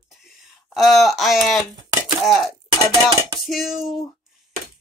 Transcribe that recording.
I add about 2